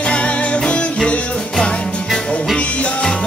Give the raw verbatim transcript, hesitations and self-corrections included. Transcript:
I will yell and fight. We are.